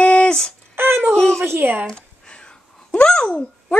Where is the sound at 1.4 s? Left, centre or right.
Right.